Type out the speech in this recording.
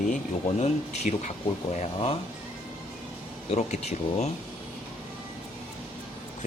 요거는 뒤로 갖고 올 거예요. 요렇게 뒤로.